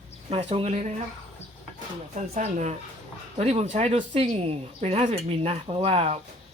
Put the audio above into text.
มาชงกันเลยนะครับ แบบสั้นๆนะ ตัวนี้ผมใช้ dosing เป็น 51 มิลนะ เพราะว่า